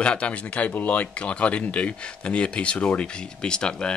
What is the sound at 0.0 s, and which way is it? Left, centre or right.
Speech, centre.